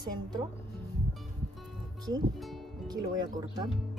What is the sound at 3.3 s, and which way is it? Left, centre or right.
Speech, centre.